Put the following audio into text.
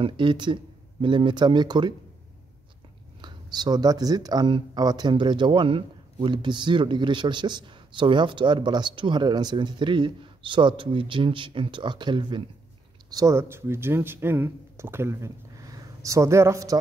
80 millimeter mercury. So that is it, and our temperature 1 will be 0 degrees Celsius. So we have to add plus 273 so that we change into a Kelvin. So that we change into Kelvin. So thereafter.